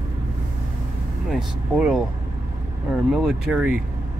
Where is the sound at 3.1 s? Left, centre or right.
Centre.